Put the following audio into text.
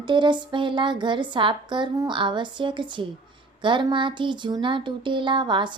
ધનતેરસ પહેલાં ઘર સાફ કરવું આવશ્યક છે. ઘરમાંથી જૂના તૂટેલા વાસણ.